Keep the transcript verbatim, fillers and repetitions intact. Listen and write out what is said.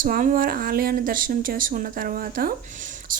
స్వామివారి ఆలయాన్ని దర్శనం చేసుకున్న తర్వాత.